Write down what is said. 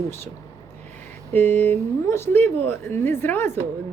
Душу. Можливо, не зразу.